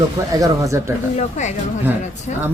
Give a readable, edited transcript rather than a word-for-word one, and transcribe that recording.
2,11,000 টাকা। 2,11,000। আচ্ছা।